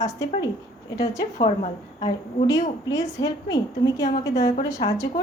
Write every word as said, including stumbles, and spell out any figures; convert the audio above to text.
আসতে পারি? এটা হচ্ছে formal. R "Would you please help me?" তুমি কি আমাকে দয়া করে সাহায্য।